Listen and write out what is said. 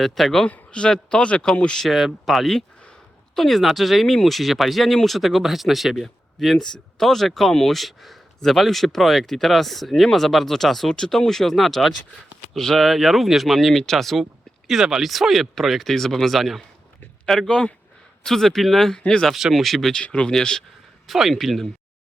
Tego, że to, że komuś się pali, to nie znaczy, że i mi musi się palić. Ja nie muszę tego brać na siebie. Więc to, że komuś zawalił się projekt i teraz nie ma za bardzo czasu, czy to musi oznaczać, że ja również mam nie mieć czasu i zawalić swoje projekty i zobowiązania? Ergo, cudze pilne nie zawsze musi być również twoim pilnym.